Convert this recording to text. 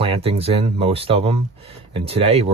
Plantings in, most of them. And today we're